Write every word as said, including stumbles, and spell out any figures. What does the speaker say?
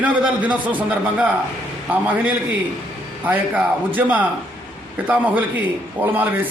వినియోగదారుల దినోత్సవం సందర్భంగా ఆ మహనీయులకి, ఆ యొక్క ఉద్యమ పితామహులకి పూలమాల వేసి.